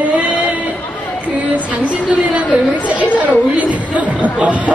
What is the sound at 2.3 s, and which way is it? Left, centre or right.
Speech, right.